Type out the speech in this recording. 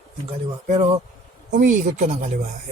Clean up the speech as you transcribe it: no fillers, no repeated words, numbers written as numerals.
Yung kaliwa. Pero umiikot ka ng kaliwa.